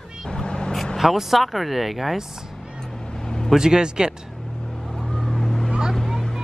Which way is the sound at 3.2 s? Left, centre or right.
Centre.